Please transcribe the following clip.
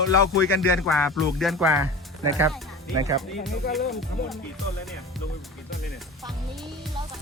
เราคุยกันเดือนกว่า ปลูกเดือนกว่านะครับนะครับ นี่ก็เริ่มกี่ต้นแล้วเนี่ยลงไปกี่ต้นแล้วเนี่ย ฝั่งนี้100 กว่า